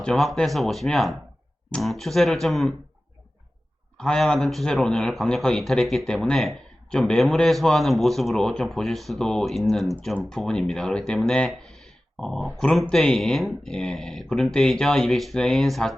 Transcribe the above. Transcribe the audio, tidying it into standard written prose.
좀 확대해서 보시면 추세를 좀 하향하던 추세로 오늘 강력하게 이탈했기 때문에 좀 매물에 소화하는 모습으로 좀 보실 수도 있는 좀 부분입니다. 그렇기 때문에 구름대인, 구름대이죠. 210대인.